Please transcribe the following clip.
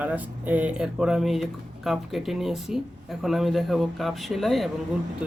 আর এরপর আমি এই যে কাপ কেটে নিয়েছি। এখন আমি দেখাবো কাপ সেলাই এবং গুলপি।